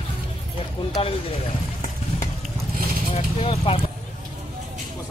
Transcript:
1 quintal भी गिरेगा।